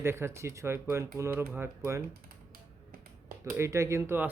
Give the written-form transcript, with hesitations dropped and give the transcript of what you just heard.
দেখাচ্ছি 6.15 ভাগ পয়েন্ট। তো এটা কিন্তু।